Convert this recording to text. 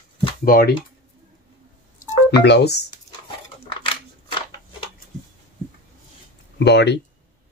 Body, blouse, body.